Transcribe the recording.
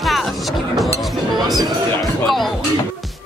Klar, og så skal vi mødes med vores gård.